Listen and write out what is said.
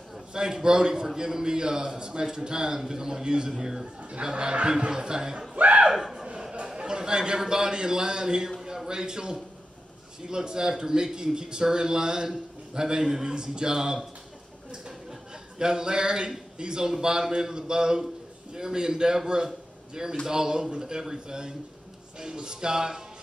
Thank you, Brody, for giving me some extra time because I'm going to use it here. I got a lot of people to thank. I want to thank everybody in line here. We got Rachel. She looks after Mickey and keeps her in line. That ain't an easy job. Got Larry. He's on the bottom end of the boat. Jeremy and Deborah. Jeremy's all over everything. Same with Scott.